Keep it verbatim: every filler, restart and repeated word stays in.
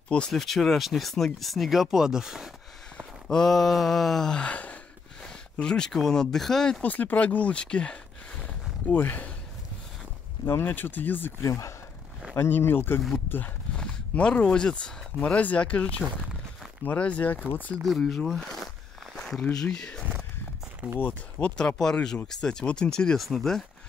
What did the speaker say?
После вчерашних снегопадов. А-а-а. Жучка вон отдыхает после прогулочки. Ой, а у меня что-то язык прям онемел как будто. Морозец, морозяка, жучок. Морозяка, вот следы рыжего. Рыжий. Вот, вот тропа рыжего, кстати. Вот интересно, да?